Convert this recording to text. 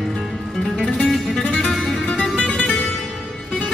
(no speech)